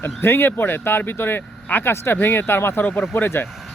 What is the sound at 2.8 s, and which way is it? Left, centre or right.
Speech, left.